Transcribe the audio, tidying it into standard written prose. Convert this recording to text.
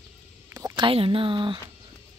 Bộ cái là nó.